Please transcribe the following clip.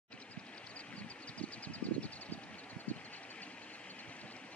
(no speech)